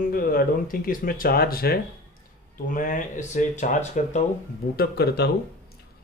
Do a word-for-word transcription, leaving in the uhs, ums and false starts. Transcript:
I don't think इसमें charge है, तो मैं इसे चार्ज करता हूँ, बूटअप करता हूँ।